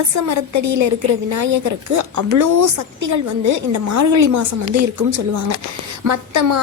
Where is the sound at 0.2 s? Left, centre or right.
Right.